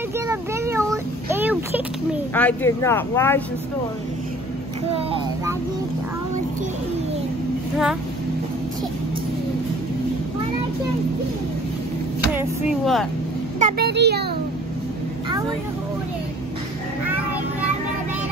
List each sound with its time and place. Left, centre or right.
0.3 s a sound: centre
2.3 s speech: centre
4.9 s a child's voice: centre
12.4 s speech: centre
13.6 s a child's voice: right